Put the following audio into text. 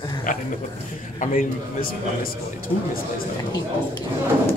I know. I made misplay, two misplays.